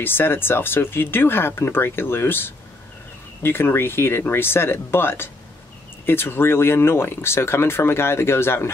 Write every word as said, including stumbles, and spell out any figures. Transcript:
Reset itself. So if you do happen to break it loose, you can reheat it and reset it, but it's really annoying. So coming from a guy that goes out and